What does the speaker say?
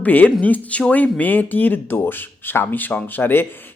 নিশ্চয়ই মেয়েটির দোষ, স্বামী সংসারে।